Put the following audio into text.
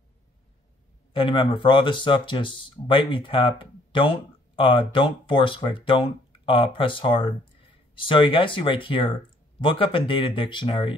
And remember, for all this stuff, just lightly tap. Don't force click. Don't press hard. So you guys see right here, look up in data dictionary.